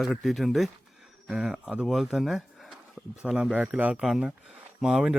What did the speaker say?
കെട്ടിയിട്ടുണ്ട്. അതുപോലെ തന്നെ സ്ഥലം ബാക്കിൽ ആ കാണുന്ന മാവിന്റെ.